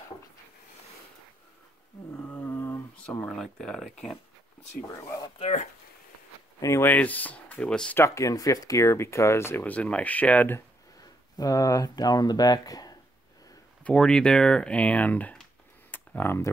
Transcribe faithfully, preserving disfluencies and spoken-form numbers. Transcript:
Um, somewhere like that. I can't see very well up there. Anyways, it was stuck in fifth gear because it was in my shed, uh, down in the back forty there, and um, there